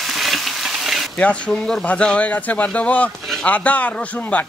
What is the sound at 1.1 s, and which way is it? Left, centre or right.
Speech, centre.